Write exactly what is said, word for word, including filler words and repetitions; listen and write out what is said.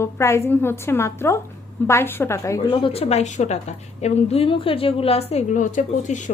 Pricing হচ্ছে মাত্র বাইশশো টাকা। এগুলো হচ্ছে বাইশশো টাকা এবং দুই মুখের যেগুলো আছে এগুলো হচ্ছে পঁচিশশো।